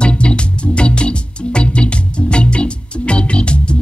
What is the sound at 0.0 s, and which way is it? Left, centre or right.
Music, left.